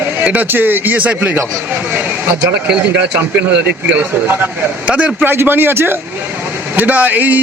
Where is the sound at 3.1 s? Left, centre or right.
Right.